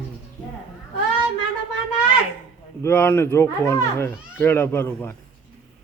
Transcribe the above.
ઓય માનો માનસ. જો આને જોખવાનું હે પેડા બરોબર.